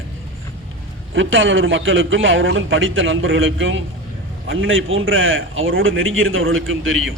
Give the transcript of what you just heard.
கூத்தாநல்லூர் மக்களுக்கும் அவருடன் படித்த நண்பர்களுக்கும் அண்ணனை போன்ற அவரோடு நெருங்கியிருந்தவர்களுக்கும் தெரியும்.